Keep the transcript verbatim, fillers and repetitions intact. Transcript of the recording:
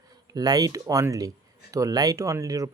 Light only, তো light অনলির।